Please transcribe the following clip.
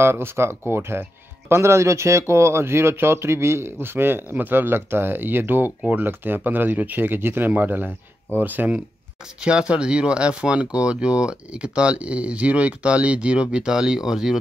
उसका कोड है। 1506 को 034 भी उसमें मतलब लगता है। ये दो कोड लगते हैं 1506 के जितने मॉडल हैं। और सेम 660 F1 को जो 041, 042 और 0।